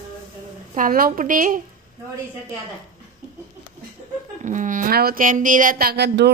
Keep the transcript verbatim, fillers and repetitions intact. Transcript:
Talo pudi. Abo chendira taka.